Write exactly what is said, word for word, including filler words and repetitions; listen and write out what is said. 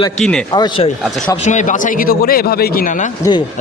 কিনে। অবশ্যই। আচ্ছা, সবসময় বাছাইকৃত করে এভাবেই কিনা না? জি।